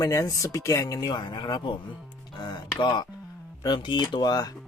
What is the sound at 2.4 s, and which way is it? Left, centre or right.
Music, left.